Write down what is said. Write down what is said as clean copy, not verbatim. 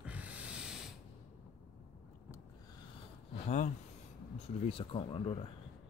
Så här. Nu får du visa kameran då där.